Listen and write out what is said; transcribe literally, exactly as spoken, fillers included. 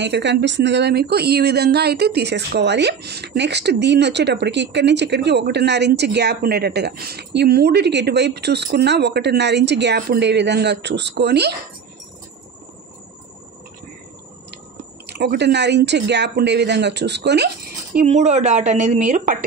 ఇక్కడ కనిపిస్తుంది కదా మీకు, ఈ విధంగా అయితే తీసేసుకోవాలి. నెక్స్ట్ దీన్ని వచ్చేటప్పటికి ఇక్కడి నుంచి ఇక్కడికి ఒకటిన్నర ఇంచు గ్యాప్ ఉండేటట్టుగా ఈ మూడిటికి ఎటువైపు చూసుకున్నా ఒకటిన్నర ఇంచు గ్యాప్ ఉండే విధంగా చూసుకొని ఒకటిన్నర ఇంచు గ్యాప్ ఉండే విధంగా చూసుకొని ఈ మూడో డాట్ అనేది మీరు పట్టే.